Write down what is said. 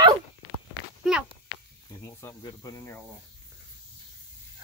No. You want something good to put in there? Hold on.